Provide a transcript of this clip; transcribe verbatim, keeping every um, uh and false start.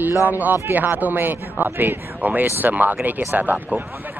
Long off के हाथों में। फिर उमेश मागरे के साथ आपको।